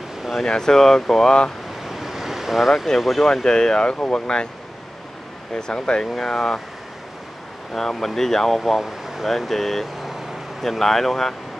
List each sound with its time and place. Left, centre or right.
0.5 s speech: centre
1.9 s vehicle: centre
3.0 s speech: centre
3.4 s speech: centre
5.5 s speech: centre
7.7 s speech: centre
9.5 s speech: centre